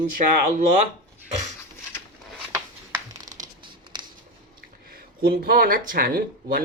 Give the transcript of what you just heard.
ชาอัลลอฮ์ คุณพ่อนัดฉันวัน